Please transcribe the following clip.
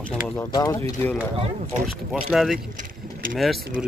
Mashina bozoridamiz, videolar olishni boshladik. Mers.